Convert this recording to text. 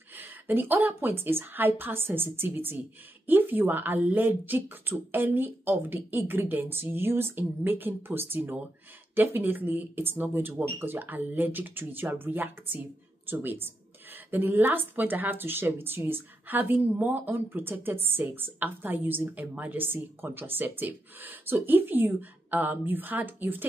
Then the other point is hypersensitivity. If you are allergic to any of the ingredients used in making Postinor, definitely it's not going to work because you're allergic to it, you are reactive to it. Then the last point I have to share with you is having more unprotected sex after using emergency contraceptive. So if you've taken